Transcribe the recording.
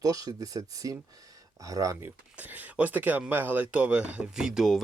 167 грамів. Ось таке мегалайтове відео.